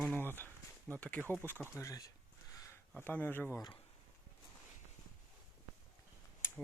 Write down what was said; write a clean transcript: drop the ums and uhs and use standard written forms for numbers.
Воно от на таких опусках лежить, а там я вже вару.